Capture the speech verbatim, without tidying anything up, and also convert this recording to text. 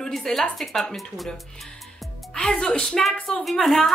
Nur diese Elastikband-Methode. Also ich merke so, wie meine Haare